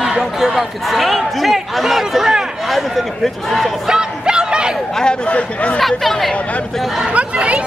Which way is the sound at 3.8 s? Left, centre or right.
Centre.